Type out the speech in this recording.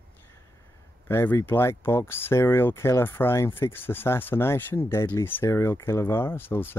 For every black box serial killer frame fixed assassination, deadly serial killer virus also.